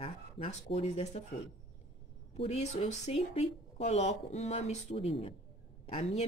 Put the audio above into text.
Tá? Nas cores desta folha. Por isso, eu sempre coloco uma misturinha. A minha